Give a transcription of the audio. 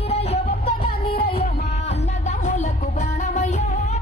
రయ్యో ఒక్కదాన్ని రయ్యో మా అన్నదమ్ములకు ప్రాణమయ్యో.